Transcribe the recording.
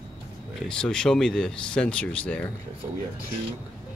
Okay, so show me the sensors there. Okay, so we have two.